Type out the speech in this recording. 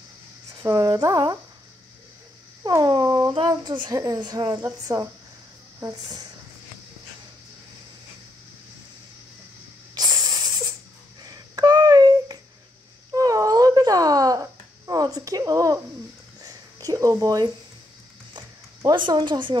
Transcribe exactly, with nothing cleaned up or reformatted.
So for that, oh, that just hit his head. That's uh, that's. Cake! Oh, look at that! Oh, it's a cute little, cute little boy. What's so interesting?